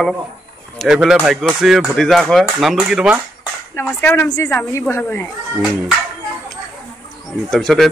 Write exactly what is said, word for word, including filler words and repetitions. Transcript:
এইফালে ভাগ্যশ্ৰী ভতিজাক হয়, নামটো কি তোমাৰ? নমস্কাৰ, মোৰ নাম শ্ৰী যামিনী বুঢ়াগোহাঁই। তাৰপিছতে।